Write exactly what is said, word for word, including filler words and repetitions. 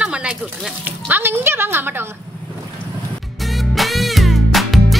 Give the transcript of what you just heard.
மண்ணாக்கி விட்டுருவேன். வாங்க இங்கே வாங்க, அம்மாட்ட வாங்க.